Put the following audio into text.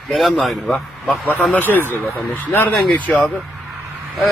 Gelen de aynı bak. Bak vatandaşı ezecek vatandaşı. Nereden geçiyor abi?